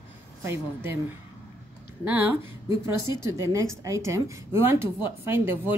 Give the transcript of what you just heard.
5 of them. Now we proceed to the next item. We want to find the volume.